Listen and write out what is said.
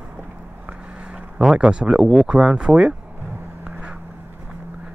Alright guys, have a little walk around for you.